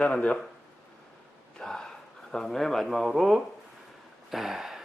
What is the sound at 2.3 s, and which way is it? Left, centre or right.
Speech, centre.